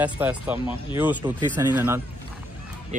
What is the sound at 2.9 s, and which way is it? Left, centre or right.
Speech, right.